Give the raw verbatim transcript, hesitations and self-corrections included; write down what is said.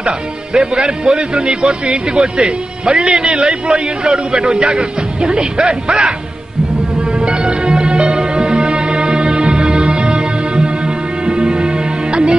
రేపు కానీ పోలీసులు నీ కోసం ఇంటికి వస్తే మళ్ళీ నీ లైఫ్ లో ఇంట్లో అడుగు పెట్టవు, జాగ్రత్త. ఏమండి? ఏయ్, పద. అన్నయ్య.